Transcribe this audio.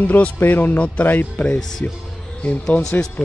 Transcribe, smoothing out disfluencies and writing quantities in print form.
Pero no trae precio. Entonces, pues.